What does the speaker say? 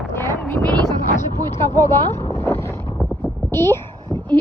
Nie? Mielizna, znaczy płytka woda. I